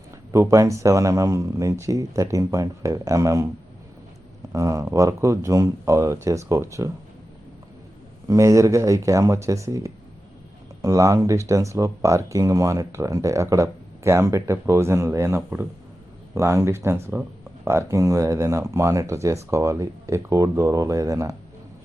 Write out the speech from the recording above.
2.7 mm నుంచి 13.5 mm వరకు Zoom చేసుకోవచ్చు. మేజర్గా ఈ క్యామ్ వచ్చేసి లాంగ్ డిస్టెన్స్లో పార్కింగ్ మానిటర్, అంటే అక్కడ క్యామ్ పెట్టే ప్రొవిజన్ లేనప్పుడు లాంగ్ డిస్టెన్స్లో పార్కింగ్ ఏదైనా మానిటర్ చేసుకోవాలి, ఎక్కువ దూరంలో ఏదైనా.